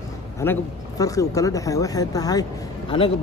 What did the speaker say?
Anaga farqiga kala dhexeeya waxay tahay anaga.